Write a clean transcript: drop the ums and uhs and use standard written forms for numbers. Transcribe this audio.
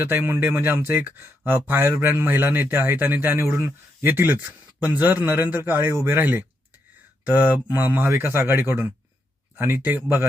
ताई मुंडे म्हणजे आमचे एक फायर ब्रँड महिला नेते आहेत आणि त्या निवडून येतीलच. पण जर नरेंद्र काळे उभे राहिले तर महाविकास आघाडीकडून आणि ते बघा.